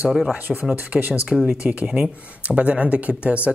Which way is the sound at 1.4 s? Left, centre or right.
Right.